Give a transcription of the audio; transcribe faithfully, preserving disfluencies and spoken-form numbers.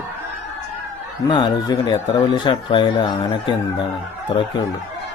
ഒന്ന് ആലോചിച്ച് നോക്കണ്ടേ, എത്ര വലിയ ഷട്ടറായാലും ആനൊക്കെ എന്താണ്, ഇത്രയൊക്കെ ഉള്ളൂ.